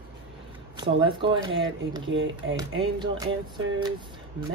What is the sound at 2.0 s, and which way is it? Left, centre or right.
Speech, right.